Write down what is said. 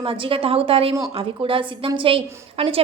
మజ్జిగ తాగుతారేమో, అవి కూడా సిద్ధం చేయి అని.